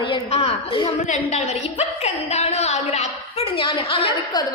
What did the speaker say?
ആ, അത് നമ്മൾ രണ്ടാൾ പറയും. ഇവക്ക് എന്താണോ ആഗ്രഹം അപ്പോഴും ഞാൻ എനിക്കും അത്.